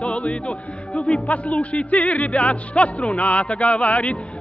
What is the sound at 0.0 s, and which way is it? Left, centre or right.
Speech, left.